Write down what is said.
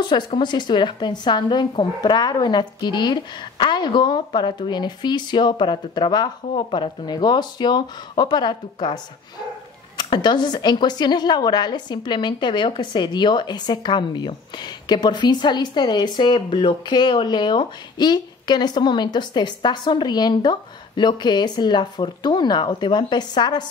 Es como si estuvieras pensando en comprar o en adquirir algo para tu beneficio, para tu trabajo, para tu negocio o para tu casa. Entonces, en cuestiones laborales simplemente veo que se dio ese cambio, que por fin saliste de ese bloqueo, Leo, y que en estos momentos te está sonriendo lo que es la fortuna, o te va a empezar a